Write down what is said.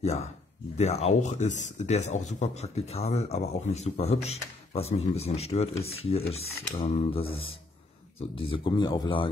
Ja, der ist auch super praktikabel, aber auch nicht super hübsch. Was mich ein bisschen stört ist, hier ist, das ist so diese Gummiauflage.